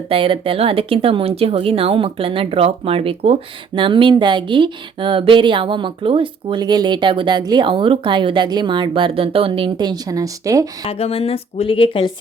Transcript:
ಇರುತ್ತೆ ಅಲ್ವ, ಅದಕ್ಕಿಂತ ಮುಂಚೆ ಹೋಗಿ ನಾವು ಮಕ್ಕಳನ್ನು ಡ್ರಾಪ್ ಮಾಡಬೇಕು. ನಮ್ಮಿಂದಾಗಿ ಬೇರೆ ಯಾವ ಮಕ್ಕಳು ಸ್ಕೂಲಿಗೆ ಲೇಟ್ ಆಗೋದಾಗಲಿ, ಅವರು ಕಾಯೋದಾಗಲಿ ಮಾಡಬಾರ್ದು ಅಂತ ಒಂದು ಇಂಟೆನ್ಷನ್ ಅಷ್ಟೇ. ರಾಘವನ್ನ ಸ್ಕೂಲಿಗೆ ಕಳಿಸಿ.